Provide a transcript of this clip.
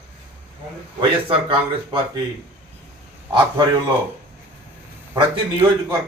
YSR Congress party ఆధ్వర్యంలో ప్రతి నియోజకవర్గ.